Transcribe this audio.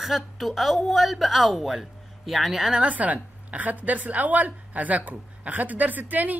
اخدته أول بأول. يعني أنا مثلا اخدت الدرس الأول هذاكره، اخدت الدرس الثاني.